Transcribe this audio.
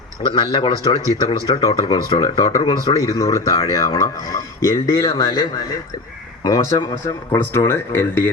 നല്ല കൊളസ്ട്രോൾ, ചീത്ത cholesterol, total cholesterol. Total cholesterol 200 താഴെ ആവണം. LDL എന്നാൽ മോശം കൊളസ്ട്രോൾ LDL.